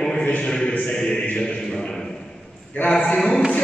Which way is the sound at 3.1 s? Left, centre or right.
Centre.